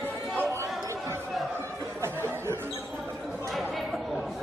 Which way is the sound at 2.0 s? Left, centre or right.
Right.